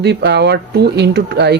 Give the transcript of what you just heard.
The power two into.